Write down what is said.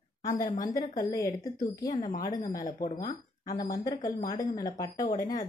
அந்த மந்திரக்கல்லை எடுத்து தூக்கி அந்த மாடுங்க மேலே போடுவான். அந்த மந்திரக்கல் மாடுங்க மேலே பட்ட உடனே அது.